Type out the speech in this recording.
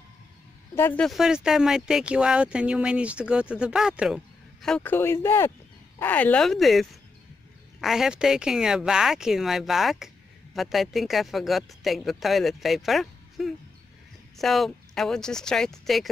That's the first time I take you out and you manage to go to the bathroom. How cool is that? I love this. I have taken a bag in my bag, but I think I forgot to take the toilet paper. So I will just try to take